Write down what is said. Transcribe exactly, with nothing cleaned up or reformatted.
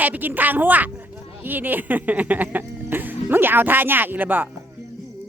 ไปกินคางหัว อีนี่ มึงอย่าเอาท่ายากอีกเลยบ่